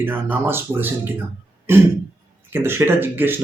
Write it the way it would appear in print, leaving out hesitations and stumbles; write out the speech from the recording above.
কিনা, নামাজ পড়েছেন কিনা। কিন্তু সেটা জিজ্ঞেস।